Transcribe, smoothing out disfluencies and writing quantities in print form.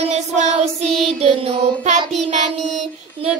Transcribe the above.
Prenez soin aussi de nos papis, mamies. Ne